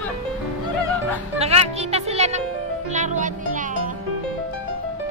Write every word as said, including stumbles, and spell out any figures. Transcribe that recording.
Nakakita sila ng laruan nila.